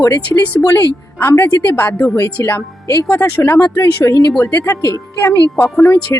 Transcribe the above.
করেছিলিস বলেই আমরা যেতে বাধ্য হয়েছিলাম। এই কথা শোনা মাত্রই সোহিনী বলতে থাকে, আমি কখনোই ছেড়ে।